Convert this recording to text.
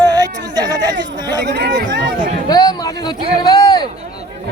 চুল দেখা যাচ্ছে। মাঝে হচ্ছে।